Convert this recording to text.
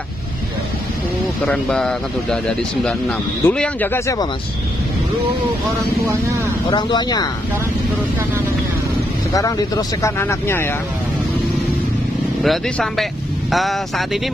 Keren banget udah dari 96. Dulu yang jaga siapa, Mas? Dulu orang tuanya. Orang tuanya. Sekarang diteruskan anaknya. Sekarang diteruskan anaknya ya. Berarti sampai saat ini.